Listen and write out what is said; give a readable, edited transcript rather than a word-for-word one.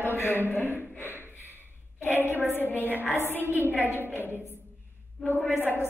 Tô pronta. Quero que você venha assim que entrar de férias. Vou conversar com